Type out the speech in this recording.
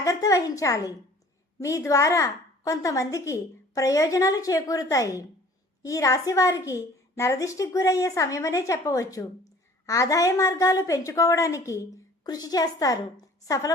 జాగ్రత్త వహించాలి. మీ ద్వారా కొంతమందికి ప్రయోజనాలు చేకూరుతాయి. ఈ రాశి వారికి నరదిష్టికి గురయ్యే సమయమనే చెప్పవచ్చు. ఆదాయ మార్గాలు పెంచుకోవడానికి కృషి చేస్తారు. సఫల.